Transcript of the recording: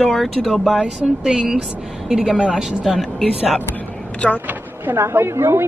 Store to go buy some things. I need to get my lashes done ASAP. John, can I help you?